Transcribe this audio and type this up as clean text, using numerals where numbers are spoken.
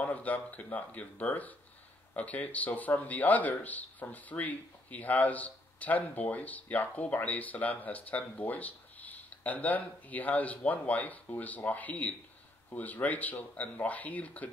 One of them could not give birth. Okay, so from the others, from three, he has 10 boys. Yaqub alayhi salam has 10 boys. And then he has one wife who is Raheel, who is Rachel, and Raheel could